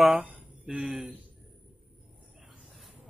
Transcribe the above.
E.